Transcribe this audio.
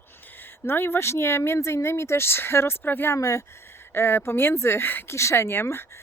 No i właśnie między innymi też rozprawiamy pomiędzy kiszeniem.